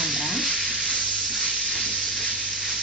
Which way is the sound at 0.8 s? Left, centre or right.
Left.